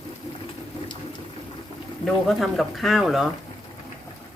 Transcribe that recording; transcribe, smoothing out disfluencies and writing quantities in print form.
ดูเขาทำกับข้าวเหรอ?